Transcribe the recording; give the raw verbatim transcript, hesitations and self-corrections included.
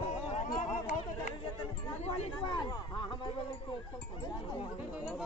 हाँ हमारे वाले तो।